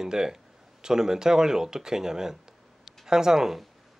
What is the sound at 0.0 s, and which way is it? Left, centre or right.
Speech, right.